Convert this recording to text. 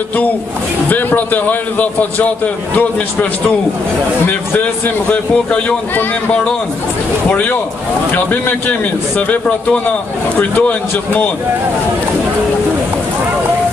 Tu, veprat e hajrit dhe afatgjate duhet m'i shpeshtu. Ne vdesim dhe epoka jonë për ne mbaron. Por jo, gabim e kemi se veprat tona kujtohen gjithmonë.